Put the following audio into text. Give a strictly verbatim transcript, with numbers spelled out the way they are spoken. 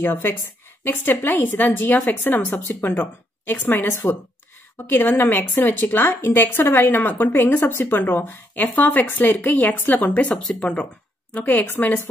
Of X. Next ஸ்டெப்பில் easy தான். G of எக்ஸை நம்ம சப்ஸ்டிட் பண்ணுறோம், X minus four. Okay, இதை வந்து நம்ம எக்ஸ்னு வச்சுக்கலாம். இந்த எக்ஸோட வேல்யூ நம்ம கொண்டு போய் எங்கே சப்ஸ்டிட் பண்ணுறோம்? எஃப் ஆஃப் எக்ஸில் இருக்கு, எக்ஸில் கொண்டு போய் சப்ஸ்டிட் பண்ணுறோம். Okay, X minus.